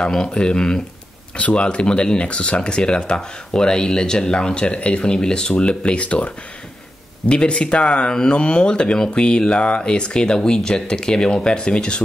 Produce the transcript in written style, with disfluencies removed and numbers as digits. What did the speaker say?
Su altri modelli Nexus, anche se in realtà ora il Gel Launcher è disponibile sul Play Store. Diversità non molta, abbiamo qui la scheda widget che abbiamo perso invece.